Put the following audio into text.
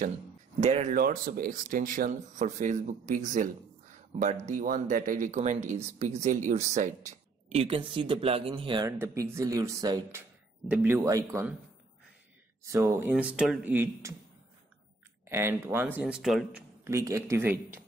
There are lots of extensions for Facebook Pixel, but the one that I recommend is PixelYourSite. You can see the plugin here, the PixelYourSite, the blue icon. So install it, and once installed, click activate.